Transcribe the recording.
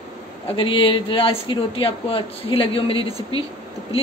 अगर ये राइस की रोटी आपको अच्छी लगी हो मेरी रेसिपी तो प्लीज़।